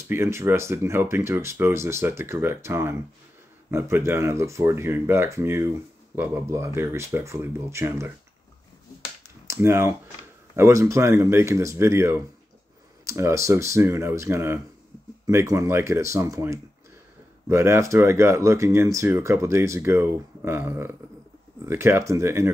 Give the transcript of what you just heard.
Be interested in helping to expose this at the correct time. And I put down, I look forward to hearing back from you, blah, blah, blah. Very respectfully, Will Chandler. Now, I wasn't planning on making this video so soon. I was going to make one like it at some point. But after I got looking into a couple days ago, the captain to